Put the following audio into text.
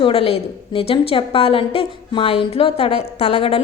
చూడలేదు. నిజం చెప్పాలంటే మా ఇంట్లో తలగడలు.